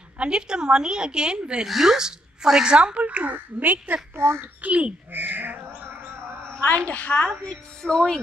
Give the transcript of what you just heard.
And if the money again were used, for example, to make that pond clean and have it flowing.